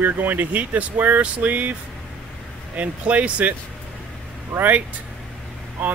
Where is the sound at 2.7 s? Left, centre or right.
Right.